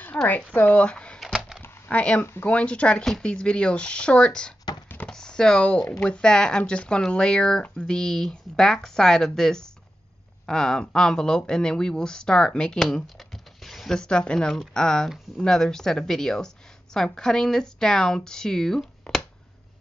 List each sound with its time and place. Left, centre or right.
0.0 s speech: left
1.6 s a sound: left
2.4 s speech: left
4.8 s chopping: left
5.1 s speech: centre
13.0 s a sound: centre
14.7 s speech: centre